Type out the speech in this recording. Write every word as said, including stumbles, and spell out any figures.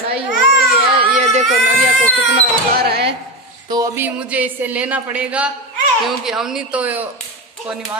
लड़ाई हो रही है। ये देखो नव्या को कितना रुला रहा है। तो अभी मुझे इसे लेना पड़ेगा क्योंकि हमने तो।